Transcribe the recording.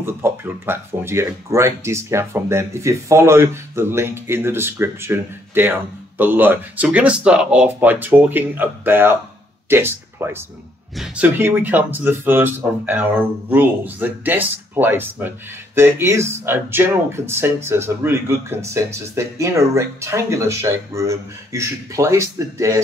The popular platforms. You get a great discount from them if you follow the link in the description down below. So we're going to start off by talking about desk placement. So here we come to the first of our rules, the desk placement. There is a general consensus, a really good consensus, that in a rectangular shaped room, you should place the desk